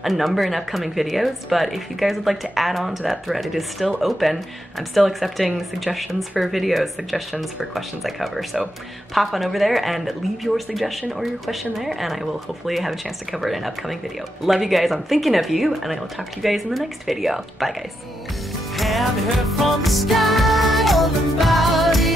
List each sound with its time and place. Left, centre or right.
0.0 s speech: centre
18.8 s music: centre